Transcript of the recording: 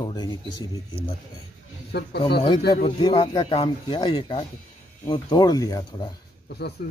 तोड़ेंगे किसी भी कीमत पे। तो मोहित ने बुद्धिमान का काम किया, ये कहा कि वो तोड़ लिया थोड़ा। प्रशासन।